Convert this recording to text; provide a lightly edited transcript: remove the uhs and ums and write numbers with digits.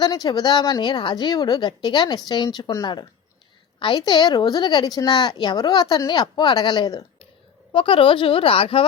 చెబుదామని రాజీవుడు గట్టిగా నిశ్చయించుకున్నాడు. అయితే రోజులు గడిచినా ఎవరూ అతన్ని అప్పు అడగలేదు. ఒకరోజు రాఘవ.